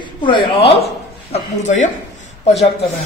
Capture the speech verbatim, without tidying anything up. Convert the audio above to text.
Burayı al. Bak buradayım. Bacakla.